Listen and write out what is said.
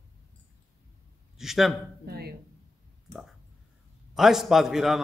Ճի՞շդ եմ։ Այո։ Լաւ։ Այս պատուիրանը։